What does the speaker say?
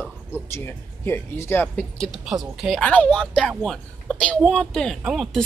Look, Junior. Here, you just gotta get the puzzle, okay? I don't want that one. What do you want then? I want this.